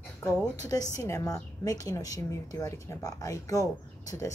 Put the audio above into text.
Go to the cinema. მე კინოში მივდივარ იქნება I go to the.